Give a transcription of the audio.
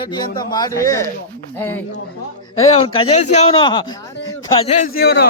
ಅಂತ ಮಾಡಿ. ಏ, ಅವ್ನು ಖಜಾನ್ಸಿ, ಅವನು ಖಜಾನ್ಸಿ ಅವನು.